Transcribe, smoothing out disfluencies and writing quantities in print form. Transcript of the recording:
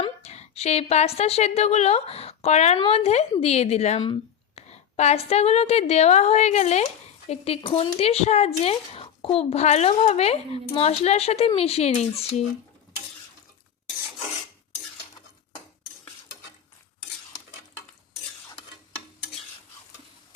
সেই পাস্তা সেদ্ধগুলো কড়ার মধ্যে দিয়ে দিলাম। পাস্তাগুলোকে দেওয়া হয়ে গেলে একটি খুন্তির সাহায্যে খুব ভালোভাবে মশলার সাথে মিশিয়ে নিচ্ছি।